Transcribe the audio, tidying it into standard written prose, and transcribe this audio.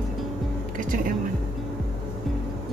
Kacang eman.